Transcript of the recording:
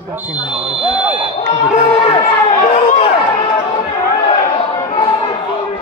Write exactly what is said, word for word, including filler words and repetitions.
Back in life.